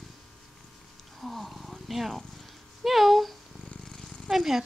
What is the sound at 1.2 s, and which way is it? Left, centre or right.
Speech, centre.